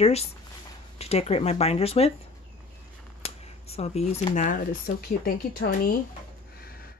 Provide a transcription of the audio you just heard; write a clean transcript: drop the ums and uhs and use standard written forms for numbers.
To decorate my binders with. So I'll be using that. It is so cute. Thank you, Tony.